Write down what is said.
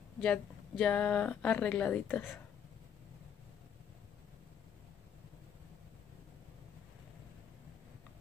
Ya arregladitas.